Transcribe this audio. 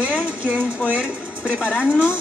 Que es poder prepararnos.